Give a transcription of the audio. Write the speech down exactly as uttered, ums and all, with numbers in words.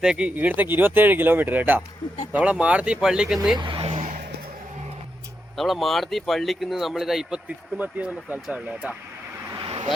ഇവിടത്തേക്ക് ഇരുപത്തേഴ് കിലോമീറ്റർ കേട്ടാ. നമ്മളെ മാടത്തി പള്ളിക്കുന്ന് നമ്മളെ മാടത്തി പള്ളിക്കുന്ന് നമ്മളിതാ ഇപ്പൊ തിത്തുമത്തി എന്ന സ്ഥലത്താണ് കേട്ടാ.